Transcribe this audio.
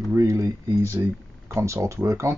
Really easy console to work on.